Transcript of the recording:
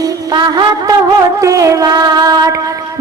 पाहत होते वाट.